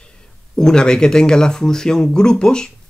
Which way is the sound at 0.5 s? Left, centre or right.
Centre.